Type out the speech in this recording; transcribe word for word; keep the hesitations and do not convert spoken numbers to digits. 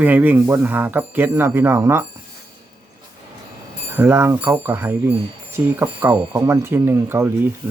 ให้วิ่งบนหากับเก็ตนะพี่น้องเนาะ ล่างเขาก็ให้วิ่งสี่กับเก่าของวันที่หนึ่งเกาหลี